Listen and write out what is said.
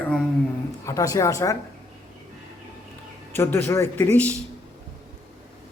28শে আষাঢ় 1431।